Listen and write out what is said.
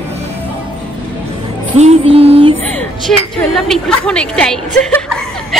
Zizzi's. Cheers to a lovely platonic date.